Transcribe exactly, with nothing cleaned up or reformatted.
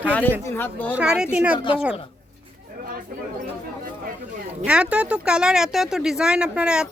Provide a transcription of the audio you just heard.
সাড়ে তিন হাত বহর। সাড়ে তিন হাত বহর। এত এত কালার, এত এত ডিজাইন আপনারা।